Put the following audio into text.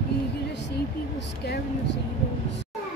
You can just see people scaring the seagulls.